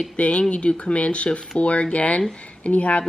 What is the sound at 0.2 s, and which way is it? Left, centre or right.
Speech, left.